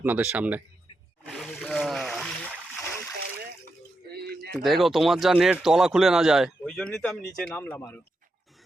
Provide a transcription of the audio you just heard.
আপনাদের সামনে। দেখো তোমার যা নেট তলা খুলে না যায়। ওই জন্যই তো আমি নিচে নামলাম আরো।